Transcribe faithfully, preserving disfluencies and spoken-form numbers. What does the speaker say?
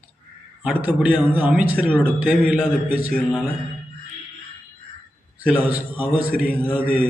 அடுத்தபடியாக வந்து அமைச்சர்களோட தேவையில்லாத பேச்சுகள்னால சில அவச அவசரி அதாவது.